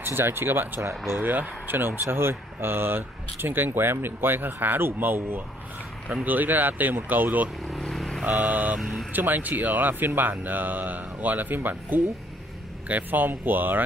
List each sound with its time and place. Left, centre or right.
0.0 s speech: right
1.2 s speech: right
7.9 s vehicle: centre
8.3 s speech: right